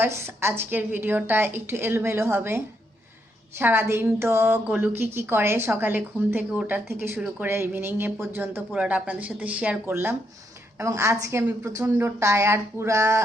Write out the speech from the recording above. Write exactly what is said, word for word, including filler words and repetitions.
আজকের ভিডিওটা একটু এলোমেলো হবে। সারাদিন তো গোলু কি কি করে, সকালে ঘুম থেকে ওঠার থেকে শুরু করে ইভিনিংয়ে পর্যন্ত পুরোটা আপনাদের সাথে শেয়ার করলাম। এবং আজকে আমি প্রচণ্ড টায়ার্ড, পুরা।